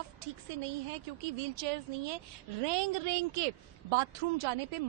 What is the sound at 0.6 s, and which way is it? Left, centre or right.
A woman's voice, right.